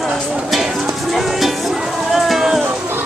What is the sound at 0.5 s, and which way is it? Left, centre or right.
Music, centre.